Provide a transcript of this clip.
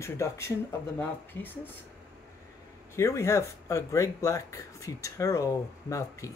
Introduction of the mouthpieces. Here we have a Greg Black Futuro mouthpiece.